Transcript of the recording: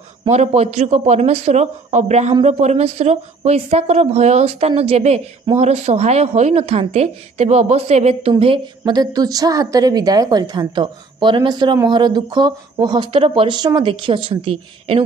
ମୋର ପୈତୃକ ପରମେଶ୍ୱର, ଅବ୍ରାହାମର ପରମେଶ୍ୱର ଓ ଇସାକର ଭୟସ୍ଥାନ ଯେବେ ମୋହର ସହାୟ ହୋଇନଥାନ୍ତେ, ତେବେ ଅବଶ୍ୟ ଏବେ ତୁମ୍ଭେ ମୋତେ ତୁଚ୍ଛା ହାତରେ ବିଦାୟ କରିଥାନ୍ତ। ପରମେଶ୍ୱର ମୋହର ଦୁଃଖ ଓ ହସ୍ତର ପରିଶ୍ରମ ଦେଖିଅଛନ୍ତି। ଏଣୁ।